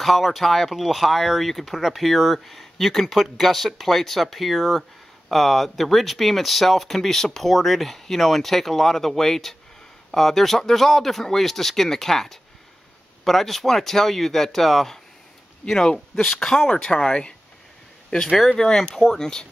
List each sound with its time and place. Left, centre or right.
0.0 s speech: centre